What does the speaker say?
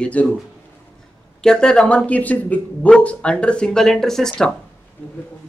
जरूर। कहते हैं Raman keeps his books under single entry system.